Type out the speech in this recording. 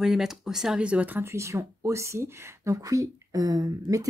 Les mettre au service de votre intuition aussi. Donc oui, mettez